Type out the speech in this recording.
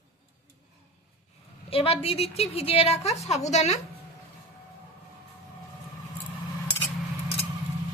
এবার দিয়ে দিচ্ছি ভিজিয়ে রাখা সাবুদানা।